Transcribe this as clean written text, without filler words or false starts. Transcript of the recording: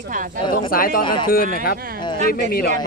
ค่ะ กระทงสายตอนกลางคืนนะครับ ที่ไม่มีดอก